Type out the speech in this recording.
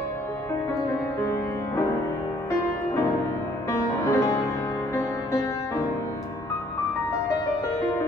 (no speech)